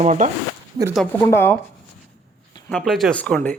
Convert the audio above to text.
అనమాట. మీరు తప్పకుండా అప్లై చేసుకోండి.